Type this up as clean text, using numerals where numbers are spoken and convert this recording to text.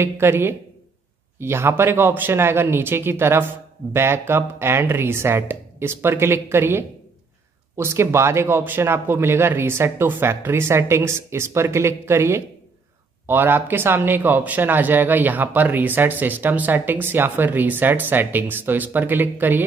Click करिए। यहाँ पर एक ऑप्शन आएगा नीचे की तरफ backup and reset, इस पर क्लिक करिए। उसके बाद एक ऑप्शन आपको मिलेगा reset to factory settings, इस पर क्लिक करिए। और आपके सामने एक ऑप्शन आ जाएगा यहाँ पर reset system settings या फिर रीसेट सेटिंग्स, तो इस पर क्लिक करिए।